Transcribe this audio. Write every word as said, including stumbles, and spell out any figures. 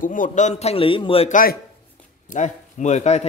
Cũng một đơn thanh lý mười cây. Đây, mười cây.